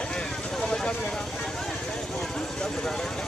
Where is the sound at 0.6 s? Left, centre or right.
Centre.